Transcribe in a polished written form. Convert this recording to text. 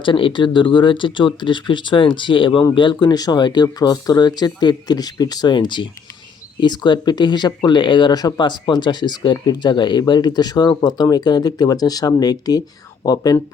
এটির দৈর্ঘ্য রয়েছে 34 ফিট 6 ইঞ্চি এবং ব্যালকনি সহ এটির প্রস্থ রয়েছে 33 ফিট 6 ইঞ্চি। স্কোয়ার ফিটে হিসাব করলে 1150 স্কোয়ার ফিট জায়গায় এই বাড়িটিতে সর্বপ্রথম এখানে দেখতে পাচ্ছেন সামনে একটি ওপেন।